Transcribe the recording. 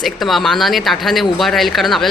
एक मानाने ताठाने उभा राहील, कारण आपल्याला.